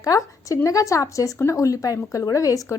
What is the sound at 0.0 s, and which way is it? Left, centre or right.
A woman's voice, left.